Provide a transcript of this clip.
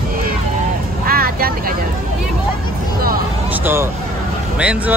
あーちゃんって書いてある。ちょっとメンズ。